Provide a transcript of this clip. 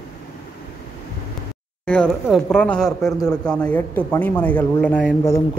புறநகர் பேருந்துகளுக்கான 8 பணிமனைகள் உள்ளன என்பதும்.